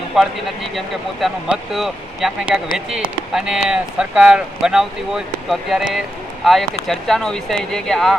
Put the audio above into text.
ઉપાડતી નથી, કેમ કે પોતાનો મત ક્યાંક ને ક્યાંક વેચી અને સરકાર બનાવતી હોય. તો અત્યારે આ એક ચર્ચાનો વિષય છે કે આ.